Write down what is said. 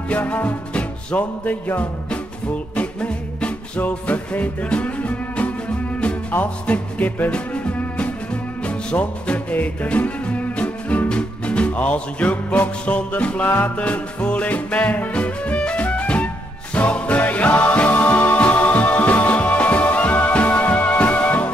Je hou, zonder jou voel ik mij zo vergeten. Als de kippen zonder eten. Als een jukebox zonder platen voel ik mij zonder jou.